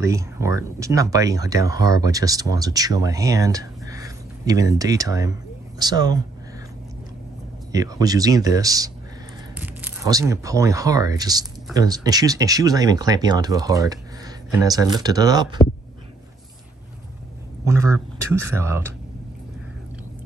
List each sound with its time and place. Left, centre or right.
0.0 s speech: centre
7.7 s speech: centre
17.8 s a man's voice: left
18.3 s speech: centre